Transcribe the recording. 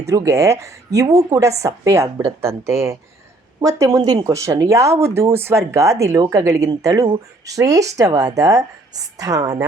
ಎದುರುಗೆ ಇವು ಕೂಡ ಸಪ್ಪೆ ಆಗ್ಬಿಡುತ್ತಂತೆ. ಮತ್ತು ಮುಂದಿನ ಕ್ವಶನ್, ಯಾವುದು ಸ್ವರ್ಗಾದಿ ಲೋಕಗಳಿಗಿಂತಲೂ ಶ್ರೇಷ್ಠವಾದ ಸ್ಥಾನ?